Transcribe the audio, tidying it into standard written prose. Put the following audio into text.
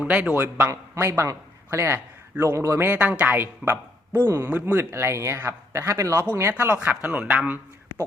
ได้โดยบังไม่บังเขาเรียกอะไรลงโดยไม่ได้ตั้งใจแบบปุ้งมืดๆอะไรอย่างเงี้ยครับแต่ถ้าเป็นล้อพวกนี้ถ้าเราขับถนนดำป